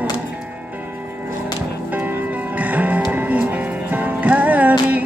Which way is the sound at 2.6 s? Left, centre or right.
Right.